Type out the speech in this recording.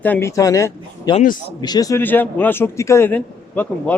Bir tane. Yalnız bir şey söyleyeceğim. Buna çok dikkat edin. Bakın bu.